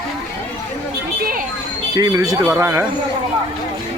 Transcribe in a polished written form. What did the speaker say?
தீ மிதிச்சிட்டு வர்றாங்க.